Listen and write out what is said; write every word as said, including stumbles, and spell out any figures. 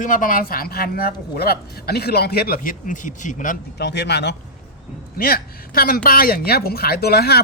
ซื้อมาประมาณสามพันนะครับโอ้โหแล้วแบบอันนี้คือลอง test เหรอพีทมึงฉีกฉีกมาแล้วลอง test มาเนาะ เนี่ยถ้ามันป้ายอย่างเงี้ยผมขายตัวละห้า